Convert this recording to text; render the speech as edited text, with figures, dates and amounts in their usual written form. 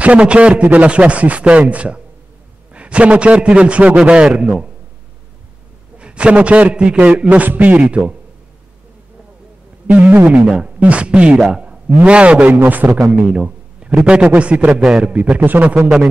Siamo certi della sua assistenza, siamo certi del suo governo, siamo certi che lo Spirito illumina, ispira, muove il nostro cammino. Ripeto questi tre verbi perché sono fondamentali.